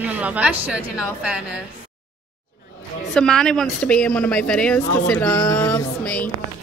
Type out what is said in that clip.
Love it. I should, in all fairness. So Manny wants to be in one of my videos because he loves me.